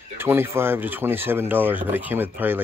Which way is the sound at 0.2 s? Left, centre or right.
Centre.